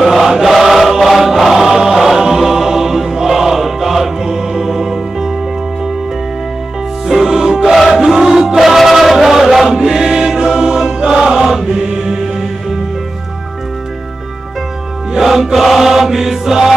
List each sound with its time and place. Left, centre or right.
0.0 s choir: centre
1.8 s music: centre
7.1 s music: centre
7.9 s chant: centre
11.1 s music: centre
15.1 s music: centre
15.6 s chant: centre